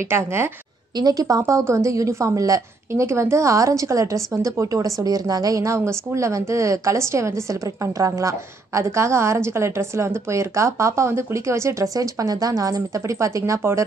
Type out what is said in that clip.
போயிட்டாங்க. இன்றைக்கி பாப்பாவுக்கு வந்து யூனிஃபார்ம் இல்லை. இன்றைக்கி வந்து orange colour dress வந்து போட்டு விட சொல்லியிருந்தாங்க. ஏன்னா அவங்க ஸ்கூலில் வந்து கலர்ஸ் டே வந்து செலிப்ரேட் பண்ணுறாங்களாம். அதுக்காக ஆரஞ்சு கலர் ட்ரெஸ்ஸில் வந்து போயிருக்கா. பாப்பா வந்து குளிக்க வச்சு ட்ரெஸ் சேஞ்ச் பண்ணது தான் நான். மித்தபடி பார்த்தீங்கன்னா பவுடர்.